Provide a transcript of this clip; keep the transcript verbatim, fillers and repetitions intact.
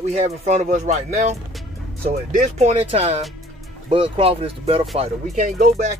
We have in front of us right now. So at this point in time, Bud Crawford is the better fighter. We can't go back.